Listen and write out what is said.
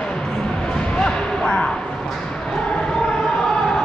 Wow.